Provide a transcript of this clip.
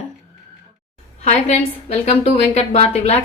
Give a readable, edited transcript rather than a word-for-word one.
Hi friends, welcome to Venkat Bharathi vlogs.